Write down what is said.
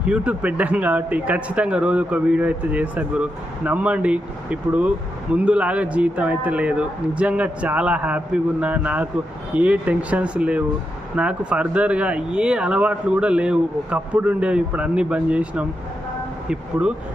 YouTube పెట్టాం కాబట్టి ఖచ్చితంగా రోజు ఒక వీడియో అయితే చేస్తా గురు, నమ్మండి. ఇప్పుడు ముందులాగా జీవితం అయితే లేదు. నిజంగా చాలా హ్యాపీగా ఉన్నా, నాకు ఏ టెన్షన్స్ లేవు, నాకు ఫర్దర్గా ఏ అలవాట్లు కూడా లేవు. ఒకప్పుడు ఉండేవి, ఇప్పుడు అన్నీ బంద్ చేసినాం. ఇప్పుడు.